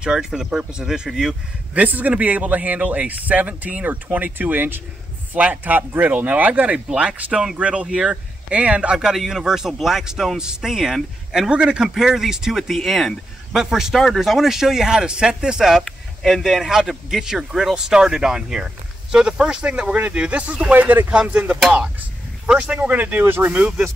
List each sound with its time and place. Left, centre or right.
0.0 s speech: centre
1.7 s speech: right; by 15.8 s centre
15.8 s a sound: centre
16.4 s speech: centre; by 23.6 s right